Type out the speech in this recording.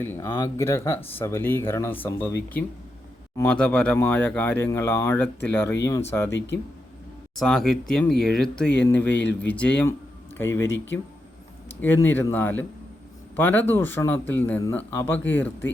ആഗ്രഹ സബലീകരണം സംഭവിക്കും. മതപരമായ കാര്യങ്ങൾ ആഴത്തിലറിയാൻ സാധിക്കും. സാഹിത്യം, എഴുത്ത് എന്നിവയിൽ വിജയം കൈവരിക്കും. എന്നിരുന്നാലും പരദൂഷണത്തിൽ നിന്ന് അപകീർത്തി.